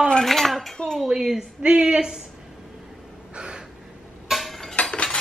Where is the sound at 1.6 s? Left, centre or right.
Right.